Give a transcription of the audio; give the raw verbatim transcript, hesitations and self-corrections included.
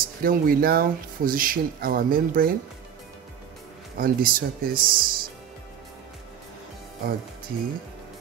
Then we now position our membrane on the surface of the.